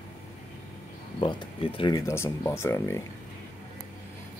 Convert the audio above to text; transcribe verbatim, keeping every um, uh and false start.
But it really doesn't bother me.